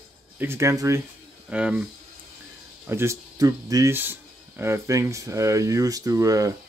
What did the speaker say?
X-gantry. I just took these things used to